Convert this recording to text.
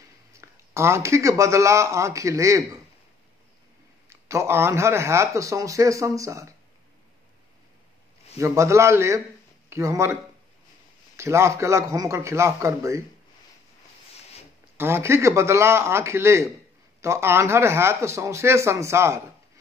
आँखिक बदला आँखि लेब तऽ आन्हर हैत सौंसे संसार। जो बदला लेब, केओ हमर खिलाफ केलक, हम ओकर खिलाफ करबै। आँखिक बदला आँखि लेब तऽ आन्हर हैत सौंसे संसार।